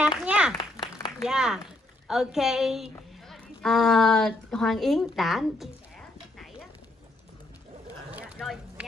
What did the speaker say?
Nha. Yeah. Ok. Hoàng Yến đã chia sẻ lúc nãy á. Dạ, rồi.